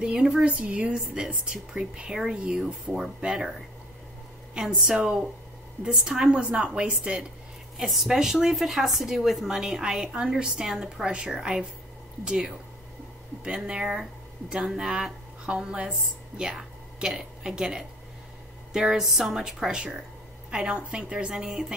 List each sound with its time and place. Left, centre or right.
0.0 s speech: centre
4.6 s speech: centre
13.7 s speech: centre